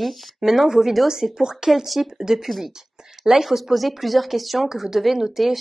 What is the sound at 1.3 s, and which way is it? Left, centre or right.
Speech, right.